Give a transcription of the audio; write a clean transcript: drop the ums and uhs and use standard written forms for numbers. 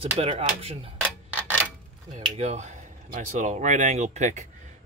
It's a better option. There we go. Nice little right angle pick.